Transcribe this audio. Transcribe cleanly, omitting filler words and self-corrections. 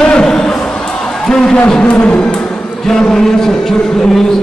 Джабраил чётко.